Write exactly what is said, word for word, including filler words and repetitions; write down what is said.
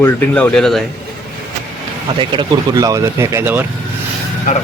Cold drink लावलेलंच आहे. आता इकडं कुरकुर लावायचं फेकायच्यावर.